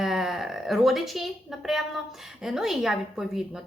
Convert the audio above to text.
Родичі, напевно. Ну і я відповідно.